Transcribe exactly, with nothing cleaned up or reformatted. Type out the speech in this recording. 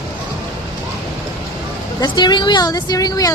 The steering wheel, the steering wheel.